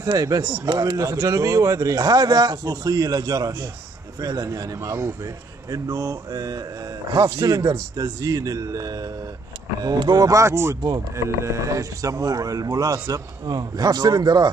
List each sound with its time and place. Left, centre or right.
0.2 s speech: right
9.9 s speech: right
10.2 s speech: right